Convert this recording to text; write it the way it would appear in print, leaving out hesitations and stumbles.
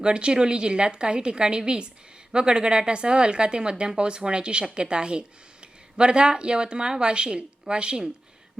गडचिरोली जिल्ह्यात काही ठिकाणी वीज व गडगडाटासह हलका ते मध्यम पाऊस होण्याची शक्यता आहे. वर्धा, यवतमाळ, वाशिम.